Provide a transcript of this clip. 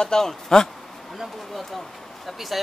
Tahun. Hah? 62 tahun. Tapi saya